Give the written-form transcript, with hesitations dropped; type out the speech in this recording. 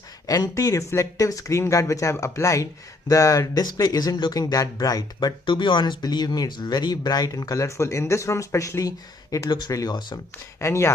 anti-reflective screen guard which I've applied, the display isn't looking that bright. But to be honest, believe me, it's very bright and colorful. In this room especially, it looks really awesome. And yeah,